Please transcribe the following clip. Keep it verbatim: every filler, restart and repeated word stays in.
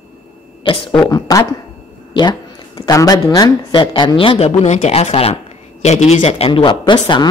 S O empat ya, ditambah dengan Z N-nya gabung dengan C L sekarang. Ya, jadi Z N dua plus sama.